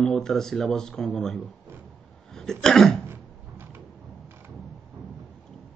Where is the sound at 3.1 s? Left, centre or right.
Right.